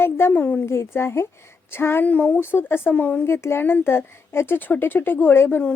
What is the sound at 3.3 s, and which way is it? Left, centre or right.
A woman's voice, left.